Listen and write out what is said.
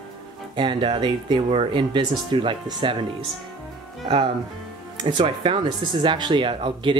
And they were in business through like the 70s. And so I found this. This is actually, I'll get